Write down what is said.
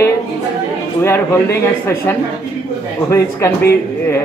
We are holding a session which can be